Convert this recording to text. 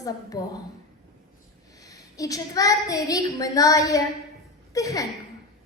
За Богом. І четвертий рік минає тихенько.